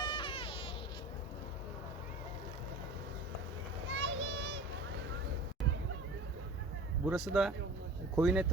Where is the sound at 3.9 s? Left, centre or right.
Right.